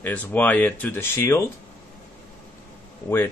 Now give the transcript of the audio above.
is wired to the shield, which